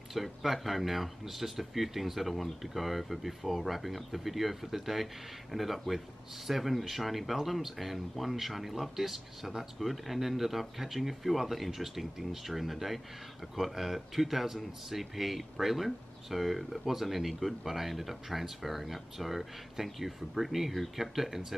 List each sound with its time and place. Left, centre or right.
0.1 s speech: centre